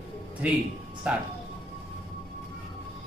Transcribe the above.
3, start.